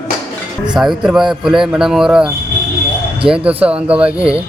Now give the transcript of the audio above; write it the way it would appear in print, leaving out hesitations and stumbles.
Savitribai Phule madam ಅವರ ಜಯಂತ್ಯೋತ್ಸವ ಅಂಗವಾಗಿ.